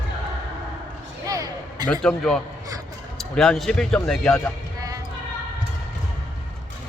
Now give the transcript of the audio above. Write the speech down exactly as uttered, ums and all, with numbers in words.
몇 점 줘? 우리 한 십일 점 내기 하자.